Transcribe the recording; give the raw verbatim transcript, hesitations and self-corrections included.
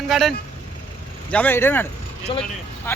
Garden যাবে, Eden garden চলো।